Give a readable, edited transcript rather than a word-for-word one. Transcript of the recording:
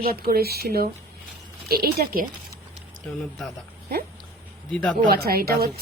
আশীর্বাদ করে এসেছিল। এইটাকে? এটা ওনার দাদা। হ্যাঁ? দিদার। ও আচ্ছা, এটা।